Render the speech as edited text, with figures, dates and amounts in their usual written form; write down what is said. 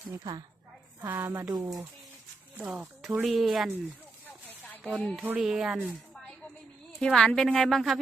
นี่ค่ะ พามาดู ดอกทุเรียน ต้นทุเรียน พี่หวานเป็นไงบ้างคะ?